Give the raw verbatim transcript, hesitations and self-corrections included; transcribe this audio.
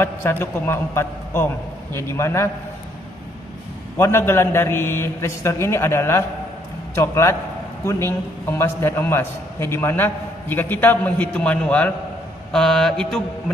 satu koma empat ohm, yang dimana warna gelang dari resistor ini adalah coklat, kuning, emas, dan emas, yang dimana jika kita menghitung manual uh, itu.